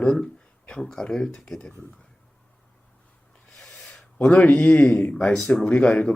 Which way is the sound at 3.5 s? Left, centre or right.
Centre.